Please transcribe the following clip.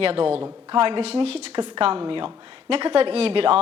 Ya da oğlum kardeşini hiç kıskanmıyor. Ne kadar iyi bir